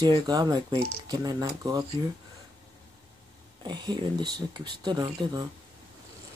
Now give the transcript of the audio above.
Here I go. I'm like, wait, can I not go up here? I hate when this keeps.